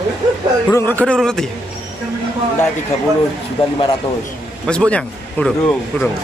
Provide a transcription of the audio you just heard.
Urung regane urung ngerti. Enggak, 30 juta 500. Wis mbok nyang? Urung. Urung.